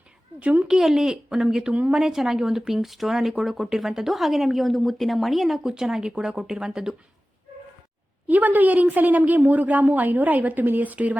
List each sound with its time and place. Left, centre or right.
0.3 s speech: right
0.6 s speech: centre
5.6 s speech: centre
8.3 s a woman's voice: right